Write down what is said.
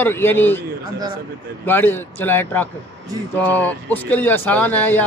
यानी गाड़ी चलाए ट्रक तो उसके लिए आसान है या?